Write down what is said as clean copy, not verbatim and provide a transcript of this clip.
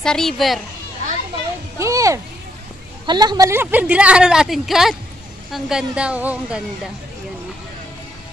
Sa river. Here. Hala, mali na pinadinaanan natin, Kat. Ang ganda, oo, ang ganda. Yun, oh.